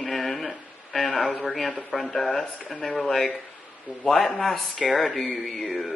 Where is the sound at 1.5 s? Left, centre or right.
Centre.